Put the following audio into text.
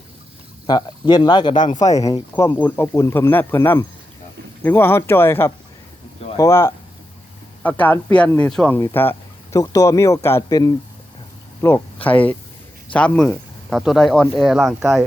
ถ้าเย็นหลายก็ดังไฟให้ความอุ่นอบอุ่นเพิ่มนะเพิ่นนำ เรียกว่าเฮาจ่อยครับ เพราะว่า อาการเปลี่ยนในช่วงนี้ถ้าทุกตัวมีโอกาสเป็น โรคไข้3มื้อถ้าตัวใดอ่อนแอร่างกาย